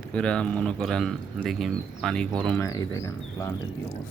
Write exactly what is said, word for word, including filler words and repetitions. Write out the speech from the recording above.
করে মনে করেন দেখি পানি গরমে, এই দেখেন প্লান্টের কি অবস্থা।